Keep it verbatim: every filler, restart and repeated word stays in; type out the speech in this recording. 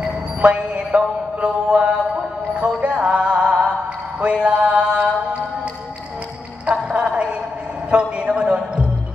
ไม่ต้องกลัวคนเขาด่า เวลา ตายโชคดีนะพดล